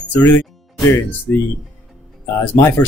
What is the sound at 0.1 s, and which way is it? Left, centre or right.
Speech, left.